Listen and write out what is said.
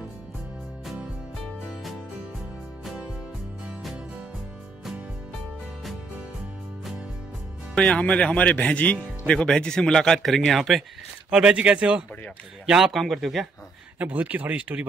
यहाँ हमारे भैंजी, देखो भैंजी से मुलाकात करेंगे यहाँ पे। और भैंजी कैसे हो? बढ़िया बढ़िया। यहाँ आप काम करते हो क्या? हाँ। यहाँ भूत की थोड़ी स्टोरी।